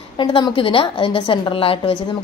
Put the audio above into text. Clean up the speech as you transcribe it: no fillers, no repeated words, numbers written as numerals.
എന്നിട്ട് നമുക്കിതിനെ അതിന്റെ സെൻട്രലായിട്ട് വെച്ചിട്ട് നമുക്ക്